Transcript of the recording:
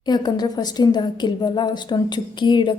ಯಾಕಂದರೆ ಫಸ್ಟಿಂದ ಹಾಕಿಲ್ವಲ್ಲ, ಅಷ್ಟೊಂದು ಚುಕ್ಕಿ ಇಡೋಕ್ಕೆ.